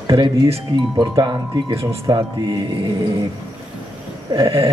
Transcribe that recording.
Tre dischi importanti che sono stati.